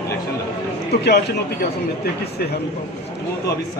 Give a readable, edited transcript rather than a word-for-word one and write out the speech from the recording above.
Election लड़ रहे हैं। तो क्या चुनौती क्या समझते हैं, किससे है उनको? वो तो अभी।